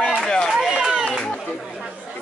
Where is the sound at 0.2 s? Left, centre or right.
Centre.